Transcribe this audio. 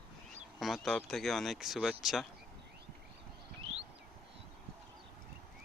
আমার তরফ থেকে অনেক শুভেচ্ছা।